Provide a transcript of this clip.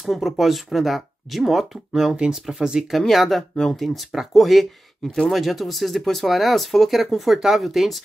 Com um propósito para andar de moto, não é um tênis para fazer caminhada, não é um tênis para correr. Então não adianta vocês depois falarem: "Ah, você falou que era confortável o tênis."